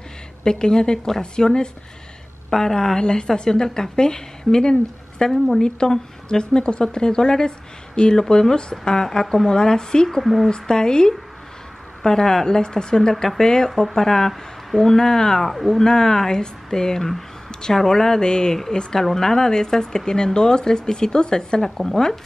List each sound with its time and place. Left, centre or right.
0.4 s a woman's voice: centre
10.2 s speech: centre
10.5 s a woman's voice: centre
15.8 s speech: centre
17.5 s a sound: centre
17.7 s a woman's voice: centre